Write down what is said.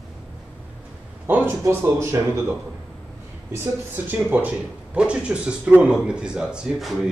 Onda ću posle ovu šemu da dopunim. I sad sa čim počinjem? Počet ću sa strujom magnetizacije, koja